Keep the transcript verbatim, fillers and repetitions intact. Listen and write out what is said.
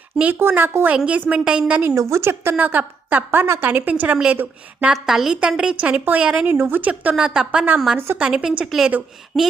నీకు నాకు ఎంగేజ్మెంట్ అయిందని నువ్వు చెప్తున్నావు తప్ప నాకు అనిపించడం లేదు. నా తల్లి తండ్రి చనిపోయారని నువ్వు చెప్తున్నావు తప్ప నా మనసు కనిపించట్లేదు. నీ.